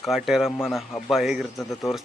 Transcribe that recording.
ಕಾಟೇರಮ್ಮನ ಹಬ್ಬ ಹೇಗಿರುತ್ತೆ ಅಂತ ತೋರಿಸ್ತೀನಿ.